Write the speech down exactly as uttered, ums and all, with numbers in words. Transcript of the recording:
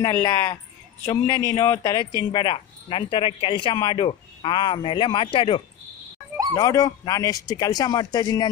ಅಲ್ಲ, ಸುಮ್ಮನೆ ನೀನು ತಲೆ ತಿನ್ಬೇಡ, ನಂತರ ಕೆಲಸ ಮಾಡು, ಆಮೇಲೆ ಮಾತಾಡು. ನೋಡು ನಾನು ಎಷ್ಟು ಕೆಲಸ ಮಾಡ್ತಾಯಿದ್ದೀನಿ.